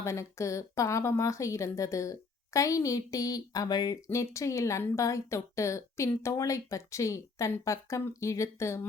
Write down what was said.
அவனுக்கு பாவமாக இருந்தது. கை நீட்டி அவள் நெற்றியில் அன்பாய் தொட்டு பின் தோளை பற்றி தன் பக்கம் இழுத்து.